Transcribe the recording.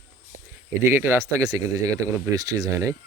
এদিকে একটা রাস্তা গেছে, কিন্তু এই জায়গাতে কোনো ব্রিজ ট্রিজ হয় নাই।